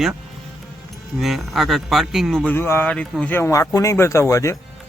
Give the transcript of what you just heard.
ને આ કંઈક પાર્કિંગનું બધું આ રીતનું છે. હું આખું નહીં બતાવું આજે.